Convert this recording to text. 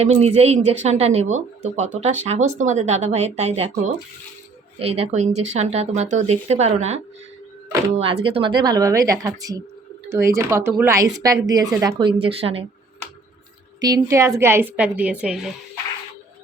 আমি নিজেই ইঞ্জেকশানটা নেব। তো কতটা সাহস তোমাদের দাদা ভাইয়ের, তাই দেখো। এই দেখো ইঞ্জেকশানটা তোমরা তো দেখতে পারো না, তো আজকে তোমাদের ভালোভাবেই দেখাচ্ছি। তো এই যে কতগুলো আইস প্যাক দিয়েছে দেখো ইঞ্জেকশানে, 3টে আজকে আইস প্যাক দিয়েছে এই যে।